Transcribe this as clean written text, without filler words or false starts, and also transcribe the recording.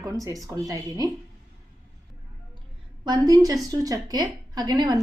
ಸೇರಿಸ್ಕೊಳ್ತಾ ಇದ್ದೀನಿ. 1 ಇಂಚಷ್ಟು ಚಕ್ಕೆ, ಹಾಗೆಯೇ 1.